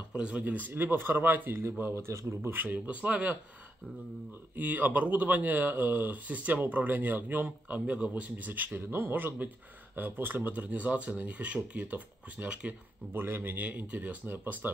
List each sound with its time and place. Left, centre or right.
0.1 s speech: centre
4.6 s speech: right
13.1 s speech: right
14.2 s speech: right